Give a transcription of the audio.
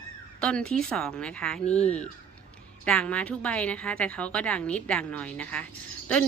ต้นที่สองนะคะนี่ ด่างมาทุกใบนะคะ แต่เขาก็ด่างนิดด่างหน่อยนะคะ ต้น